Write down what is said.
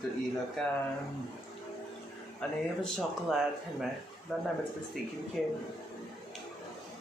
ตัว E แล้วกัน อันนี้เป็นช็อกโกแลตเห็นไหมด้านในมันจะเป็นสีเข้มๆ